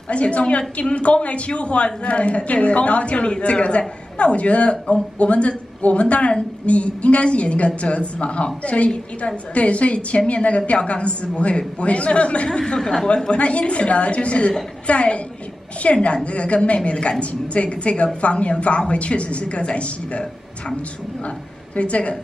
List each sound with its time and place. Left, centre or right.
0.1 s a woman's voice: left
12.4 s speech: left
13.3 s a woman's voice: left
21.7 s a woman's voice: left